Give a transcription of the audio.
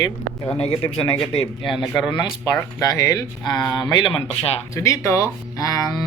Saka negative sa negative. Yan, nagkaroon ng spark dahil may laman pa siya. So dito, ang